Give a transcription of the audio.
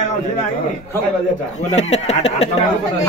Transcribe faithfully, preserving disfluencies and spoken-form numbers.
हात हात लगाउनु।